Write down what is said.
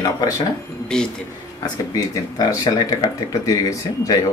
অপারেশনে 20 দিন। আজকে 20 দিন। তার সেলাইটা কাটতে একটু দেরি হয়েছে, যাই হোক।